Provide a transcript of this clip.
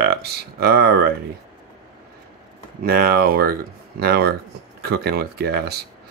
Alrighty. Now we're cooking with gas.